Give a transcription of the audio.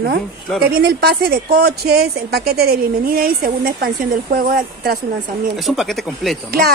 ¿No? Claro. Te viene el pase de coches, el paquete de bienvenida y segunda expansión del juego tras su lanzamiento. Es un paquete completo, ¿no?